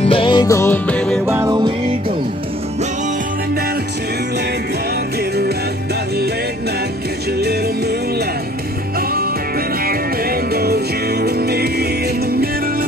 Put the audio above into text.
Bagel, baby, why don't we go? Rolling down a two-lane parking right by the late night, catch a little moonlight. Open all the windows, you and me in the middle.